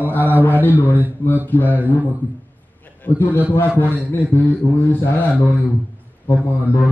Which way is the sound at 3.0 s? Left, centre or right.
Left.